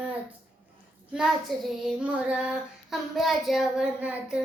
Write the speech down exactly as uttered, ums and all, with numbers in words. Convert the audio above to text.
नाच रे मोरा आंब्याच्या वनात.